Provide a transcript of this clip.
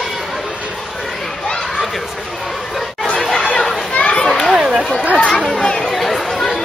すごいな、ここ。